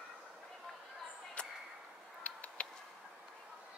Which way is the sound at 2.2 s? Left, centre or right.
Left.